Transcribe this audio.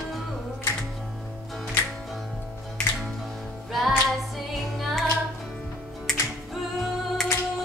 Rising up through.